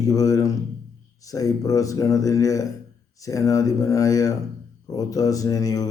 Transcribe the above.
പകരം സൈപ്രസ് ഗണത്തിന്റെ സേനാധിപനായ പ്രോത്താസിനെ നിയോഗിച്ചു.